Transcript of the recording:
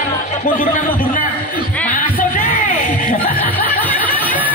Mundurna, mundurna. Masuk deh.